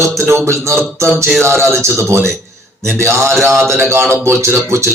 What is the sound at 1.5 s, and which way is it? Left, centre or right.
Speech, right.